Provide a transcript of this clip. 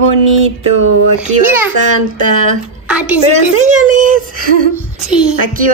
Bonito, aquí va Santa. Ay, pero enséñales. Sí. Aquí.